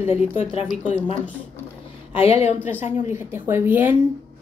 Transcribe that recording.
El delito de tráfico de humanos. A ella le dieron 3 años, le dije, te fue bien.